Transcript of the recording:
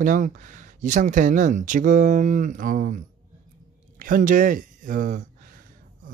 그냥 이 상태는 지금 현재.